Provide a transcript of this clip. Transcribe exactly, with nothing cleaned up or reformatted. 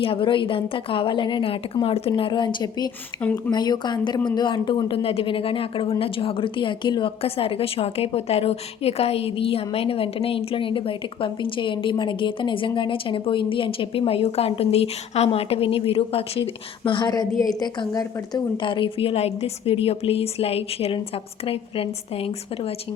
ఎవరో ఇదంతా కావాలనే నాటకం ఆడుతున్నారు అని చెప్పి మయూక అందరి ముందు అంటూ ఉంటుంది. అది వినగానే అక్కడ ఉన్న జాగృతి, అఖిల్ ఒక్కసారిగా షాక్ అయిపోతారు. ఇక ఇది ఈ అమ్మాయిని వెంటనే ఇంట్లో నుండి బయటకు పంపించేయండి, మన గీత నిజంగానే చనిపోయింది అని చెప్పి మయూక అంటుంది. ఆ మాట విని విరూపాక్షి, మహారథి అయితే కంగారు పడుతూ ఉంటారు. If you like this video, please like, share and subscribe, friends. Thanks for watching.